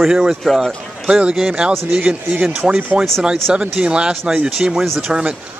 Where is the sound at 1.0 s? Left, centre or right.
Right.